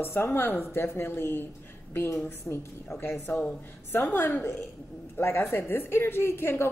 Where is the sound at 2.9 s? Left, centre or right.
Left.